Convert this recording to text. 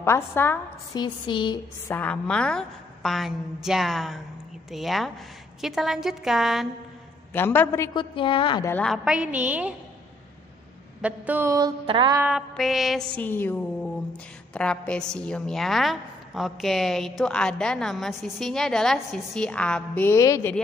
Pasang sisi sama panjang gitu ya. Kita lanjutkan. Gambar berikutnya adalah apa ini? Betul, trapesium. Trapesium ya. Oke, itu ada nama sisinya adalah sisi AB. Jadi